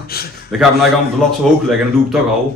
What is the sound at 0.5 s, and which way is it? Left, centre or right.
Speech, centre.